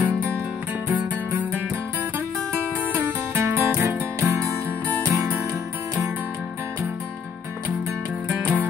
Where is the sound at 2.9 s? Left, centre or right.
Right.